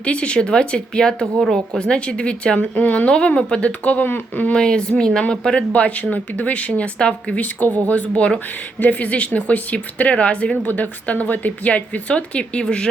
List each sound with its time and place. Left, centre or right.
0.0 s a woman's voice: left
1.4 s a woman's voice: centre
1.8 s a woman's voice: left
4.0 s speech: left
4.5 s speech: centre
5.7 s a woman's voice: left
10.6 s a woman's voice: left